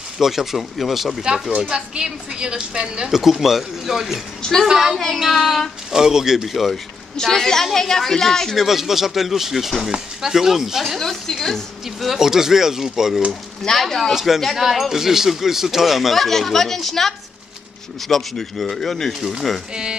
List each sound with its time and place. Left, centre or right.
0.2 s speech: centre
1.6 s speech: centre
3.1 s speech: centre
4.4 s a woman's voice: centre
5.9 s speech: centre
7.2 s a woman's voice: centre
8.5 s speech: centre
9.8 s speech: centre
11.0 s a woman's voice: centre
12.1 s speech: centre
13.3 s a woman's voice: centre
14.1 s speech: centre
19.7 s speech: right